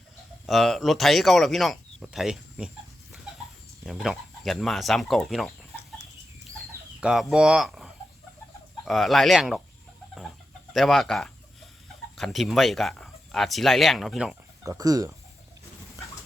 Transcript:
รถไถเก่าแล้วพี่น้องรถไถนี่ เนี่ยพี่น้องยันมา39พี่น้อง ก็บ่ ลายแรงดอก แต่ว่าก็ คันทิมไว้ก็อาจสิลายแรงเนาะพี่น้องก็คือ